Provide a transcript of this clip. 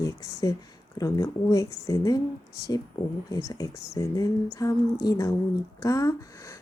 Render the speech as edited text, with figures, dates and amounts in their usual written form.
2x. 그러면 5x는 15 해서 x는 3이 나오니까.